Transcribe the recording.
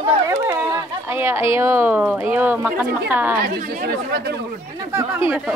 Ayo, ayo, ayo, makan, makan.